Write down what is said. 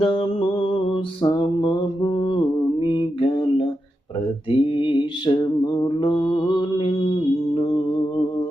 సమభూమి గల ప్రదేశములో నిన్ను.